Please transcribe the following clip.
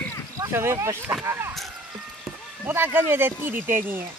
说明不傻。我咋感觉在地里待着呢？